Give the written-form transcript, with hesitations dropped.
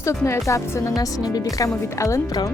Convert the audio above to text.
Наступний етап — це нанесення бібі-крему від Ellen Pro.